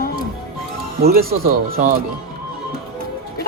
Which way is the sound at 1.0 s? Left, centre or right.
Right.